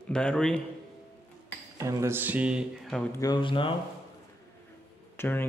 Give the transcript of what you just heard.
Battery, and let's see how it goes now. Turning.